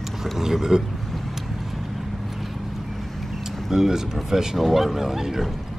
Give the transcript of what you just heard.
Boo. Boo is a professional watermelon eater.